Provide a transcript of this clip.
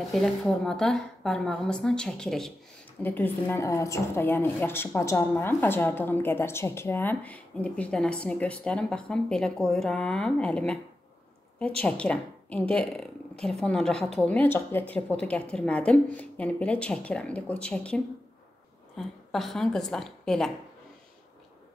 Belə formada barmağımızla çəkirik. İndi düzdür, mən çox da yəni yaxşı bacarmıram. Bacardığım qədər çəkirəm. İndi bir dənəsini göstərim. Baxın, belə qoyuram əlimə və çəkirəm. İndi telefonla rahat olmayacaq. Bir də tripodu gətirmədim. Yəni belə çəkirəm. İndi qoy çəkim. Hə, baxın qızlar, belə.